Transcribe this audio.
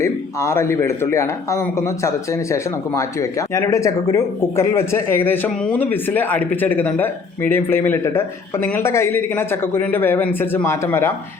6 അല്ലി വെളുത്തുള്ളിയാണ്. അത് നമുക്കൊന്ന് ചതച്ചതിന് ശേഷം നമുക്ക് മാറ്റി വെക്കാം. ഞാനിവിടെ ചക്കക്കുരു കുക്കറിൽ വെച്ച് ഏകദേശം 3 വിസിൽ അടുപ്പിച്ചെടുക്കുന്നുണ്ട് മീഡിയം ഫ്ലെയിമിലിട്ടിട്ട്. അപ്പോൾ നിങ്ങളുടെ കയ്യിലിരിക്കുന്ന ചക്കക്കുരുവിന്റെ വേവ് അനുസരിച്ച് മാറ്റം വരാം.